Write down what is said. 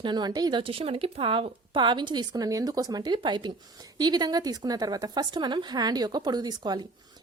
అంటే ఇది వచ్చేసి మనకి పావించి తీసుకున్నాను. ఎందుకోసం అంటే ఇది పైపింగ్. ఈ విధంగా తీసుకున్న తర్వాత ఫస్ట్ మనం హ్యాండ్ యొక్క పొడుగు తీసుకోవాలి.